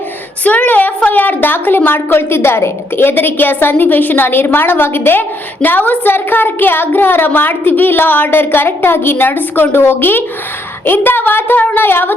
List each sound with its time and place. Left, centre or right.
0.4 s a woman's voice: left